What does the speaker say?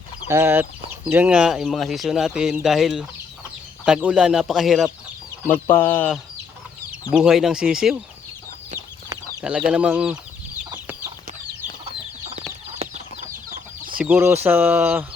At yan nga, yung mga sisiw natin, dahil tag-ulan, napakahirap magpa buhay ng sisiw. Talaga namang siguro sa